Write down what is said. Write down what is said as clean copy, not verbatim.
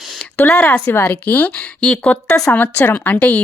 తులారాశి వారికి ఈ కొత్త సంవత్సరం అంటే ఈ